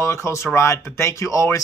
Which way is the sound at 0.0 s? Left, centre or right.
Left.